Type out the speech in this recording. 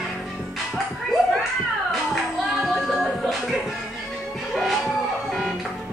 와, 멋있어, 멋있어.